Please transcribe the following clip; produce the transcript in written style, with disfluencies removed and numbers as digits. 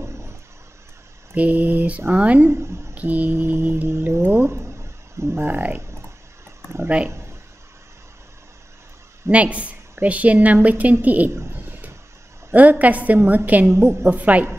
Based on kilobyte. Alright. Next, question number 28. A customer can book a flight.